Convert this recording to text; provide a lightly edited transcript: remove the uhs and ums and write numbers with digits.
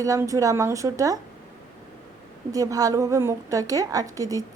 দিলাম ঝুরা মাংসটা দিয়ে ভালোভাবে মুখটাকে আটকে দিচ্ছি।